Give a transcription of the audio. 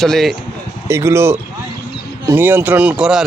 আসলে এগুলো নিয়ন্ত্রণ করার।